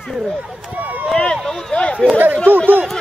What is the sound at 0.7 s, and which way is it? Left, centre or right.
Speech, right.